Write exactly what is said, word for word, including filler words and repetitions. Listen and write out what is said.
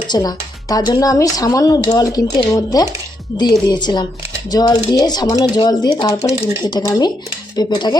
হচ্ছে না, তার জন্য আমি সামান্য জল কিন্তু এর মধ্যে দিয়ে দিয়েছিলাম। জল দিয়ে, সামান্য জল দিয়ে তারপরে কিন্তু এটাকে আমি পেঁপেটাকে।